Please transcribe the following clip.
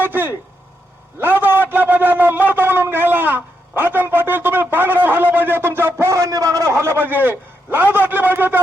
लाजा वाटल्या पाहिजे यांना मर्द म्हणून घ्यायला. राजन पाटील, तुम्ही बांगड्या भरल्या पाहिजे, तुमच्या पोरांनी बांगड्या भरल्या पाहिजे, लाज वाटली पाहिजे त्या.